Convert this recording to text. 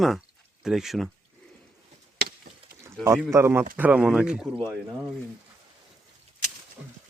Direkt şunu. Atlarım atlarım ona ki. Kurbağayı ne yapayım?